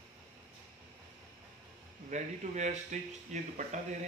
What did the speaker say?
Ready to where stitch ये दुपट्टा दे रहे हैं।